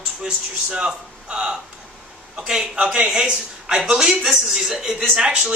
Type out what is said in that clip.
Twist yourself up. Okay, hey, I believe this actually.